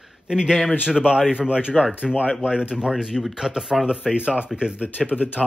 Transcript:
Any damage to the body from electric arcs. And why that's important is you would cut the front of the face off because the tip of the tongue.